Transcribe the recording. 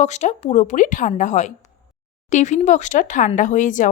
বক্সটা পুরোপুরি ঠান্ডা হয়। টিফিন বক্সটা ঠান্ডা হয়ে যাওয়া।